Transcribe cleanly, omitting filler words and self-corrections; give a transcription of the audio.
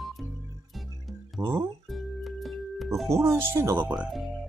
ん？これ抱卵してんのか、これ。